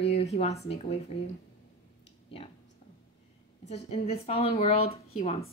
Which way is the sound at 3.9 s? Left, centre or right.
Left.